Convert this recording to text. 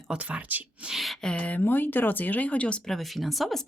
otwarci. Moi drodzy, jeżeli chodzi o sprawy finansowe,